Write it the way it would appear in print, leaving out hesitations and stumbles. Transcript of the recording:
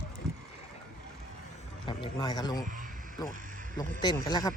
ครับเด็กน้อยครับลงเต้นกันแล้วครับ